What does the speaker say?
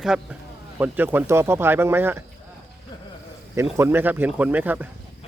ครับขนเจอขนตัวพ่อพายบ้างไหมฮะ เห็นขนไหมครับ เห็นขนไหมครับ